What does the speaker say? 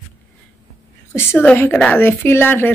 Qisada waxay ka dhacday Finland. Reer.